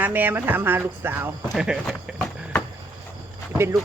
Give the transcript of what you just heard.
แม่มาถามหาลูกสาว เป็นลูก